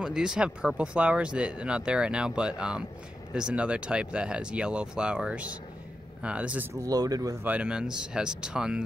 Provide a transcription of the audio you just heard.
These have purple flowers. They're not there right now, but there's another type that has yellow flowers. This is loaded with vitamins, has tons.